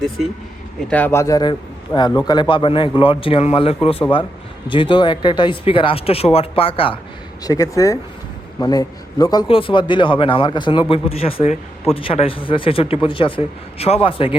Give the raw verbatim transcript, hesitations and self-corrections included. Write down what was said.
দিছি। এটা বাজারের লোকালে পাবেন না, এগুলো অরিজিনাল মালের ক্রসওভার। যেহেতু একটা একটা স্পিকার আটশো ওয়াট পাকা, সেক্ষেত্রে মানে লোকাল ক্রসওভার দিলে হবে না। আমার কাছে নব্বই পঁচিশ আছে, পঁচিশ আঠাশ আছে, ছেষট্টি পঁচিশ আছে, সব আছে।